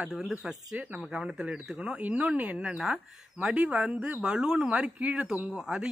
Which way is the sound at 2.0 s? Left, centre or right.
Right.